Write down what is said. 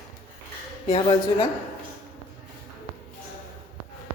या बाजूला.